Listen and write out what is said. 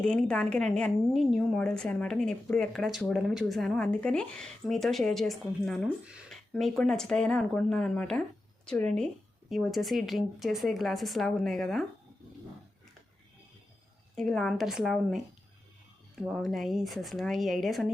దేనికి దానికేనండి, అన్ని new models అనమాట. నేను ఎప్పుడు ఎక్కడా చూడలేము చూశాను, అందుకని మీతో షేర్ చేసుకుంటున్నాను. మీకు కూడా నచ్చుతాయని అనుకుంటున్నాను అనమాట. చూడండి, ఇవి వచ్చేసి డ్రింక్ చేసే గ్లాసెస్ లాగా ఉన్నాయి కదా, ఇవి లాంతర్స్ లా ఉన్నాయి. Wow nice. అసలు ఈ ఐడియాస్ అన్నీ.